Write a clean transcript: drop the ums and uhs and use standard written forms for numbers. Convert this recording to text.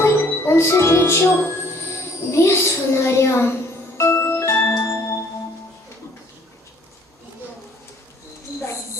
Он светлячок без фонаря.